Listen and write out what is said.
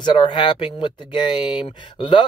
That are happening with the game.